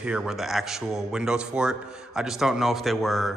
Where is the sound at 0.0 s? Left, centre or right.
Centre.